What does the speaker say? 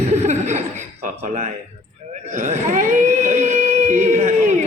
ขอไลน์ครับ เอ้ย ไม่ได้